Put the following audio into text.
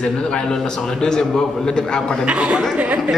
Waaye loolu la soxla, deuxième boobu la def à côté.